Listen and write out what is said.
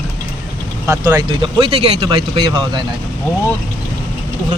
পাথর আইতো, এটা কই থাকি আইতো ভাই, তুকাইয়া পাওয়া যায় না, এটা বহুত উপরে।